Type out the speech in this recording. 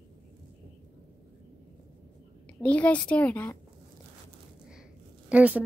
What are you guys staring at? There's a